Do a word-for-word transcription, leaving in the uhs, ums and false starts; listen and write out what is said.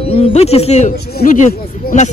быть, если люди у нас.